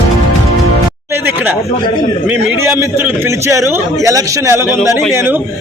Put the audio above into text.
లేదు, ఇక్కడ మీ మీడియా మిత్రులు పిలిచారు, ఎలక్షన్ ఎలాగుందని నేను.